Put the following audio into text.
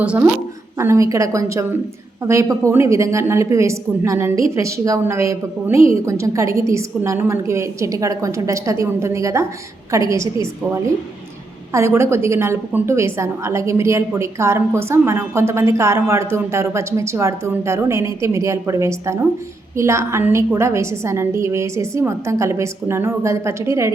కోసము మనం ఇక్కడ కొంచెం వేప పువ్వుని ఈ విధంగా నలిపి వేసుకుంటున్నానండి. ఫ్రెష్గా ఉన్న వేప పువ్వుని ఇది కొంచెం కడిగి తీసుకున్నాను. మనకి చెట్టు కాడ కొంచెం డస్ట్ అది ఉంటుంది కదా, కడిగేసి తీసుకోవాలి. అది కూడా కొద్దిగా నలుపుకుంటూ వేసాను. అలాగే మిరియాల పొడి కారం కోసం మనం కొంతమంది కారం వాడుతూ ఉంటారు, పచ్చిమిర్చి వాడుతూ ఉంటారు. నేనైతే మిరియాల పొడి వేస్తాను. ఇలా అన్నీ కూడా వేసేసానండి. వేసేసి మొత్తం కలిపేసుకున్నాను. ఉగాది పచ్చడి రెడీ.